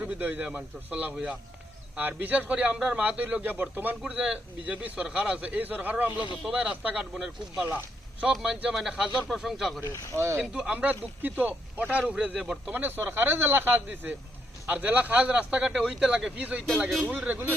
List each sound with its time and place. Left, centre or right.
0.0 s a man's voice: centre
1.1 s a man's voice: centre
2.0 s a man's voice: right
8.3 s a man's voice: centre
9.8 s speech: left
10.2 s speech: right
10.4 s a man's voice: centre
12.7 s a man's voice: right